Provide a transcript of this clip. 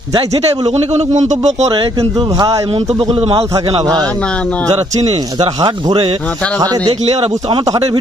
যাই যেটাই বলুক, অনেকে অনেক মন্তব্য করে, কিন্তু ভাই মন্তব্য করলে তো মাল থাকে না ভাই। না, না। যারা চিনে, যারা হাট ঘুরে, হ্যাঁ, তারা জানে। হাটে দেখলে ওরা বুঝতে। আমার তো হাটের।